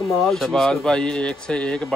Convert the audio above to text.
शहबाज भाई एक से एक।